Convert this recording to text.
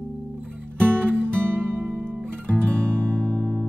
(no speech)